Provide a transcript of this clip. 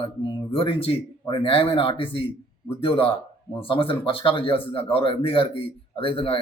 వివరించి మరి న్యాయమైన ఆర్టీసీ ఉద్యోగుల సమస్యలను పరిష్కారం చేయాల్సిందిగా గౌరవ ఎండీ గారికి, అదేవిధంగా.